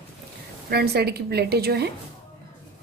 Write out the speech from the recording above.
Front side की प्लेटें जो है।